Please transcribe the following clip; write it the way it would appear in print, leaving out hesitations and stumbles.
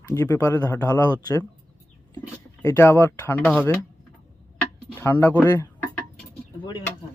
যে পেপারে ঢালা হচ্ছে, এটা আবার ঠান্ডা হবে, ঠান্ডা করে। বড়ি মাখা।